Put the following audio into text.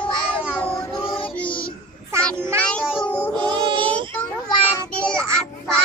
Wal Mududi. Sammaituhu Tuhfatil Atfal.